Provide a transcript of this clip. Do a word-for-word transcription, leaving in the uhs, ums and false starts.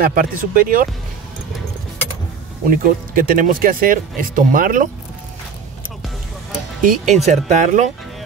La parte superior, lo único que tenemos que hacer es tomarlo y insertarlo.